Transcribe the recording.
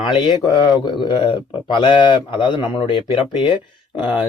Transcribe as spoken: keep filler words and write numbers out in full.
கொ- பல, அதாவது நம்மளுடைய பிறப்பையே.